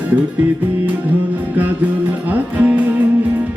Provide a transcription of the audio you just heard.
দুটি দীঘল কাজল আখি।